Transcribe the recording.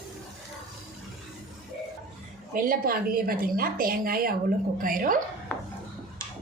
வெள்ளைப்பாகுலேயே பார்த்திங்கன்னா தேங்காய் அவலும் குக் ஆயிரும்.